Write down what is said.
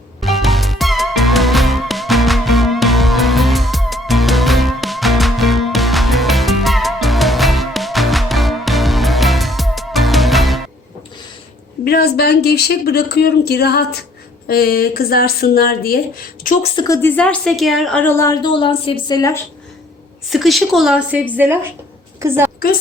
Biraz ben gevşek bırakıyorum ki rahat kızarsınlar diye. Çok sıkı dizersek eğer aralarda olan sebzeler, sıkışık olan sebzeler kızar. Göz